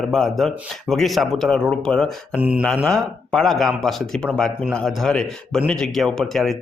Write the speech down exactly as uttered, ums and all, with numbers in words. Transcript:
ત્યારબાદ વઘઈ સાપુતારા રોડ પર નાના પાડા ગામ પાસેથી પણ બાતમીના આધારે બંને જગ્યા ઉપર ત્યારે.